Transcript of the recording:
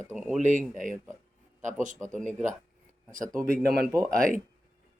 Batong uling, dayon pa. Tapos bato negra. Ang sa tubig naman po ay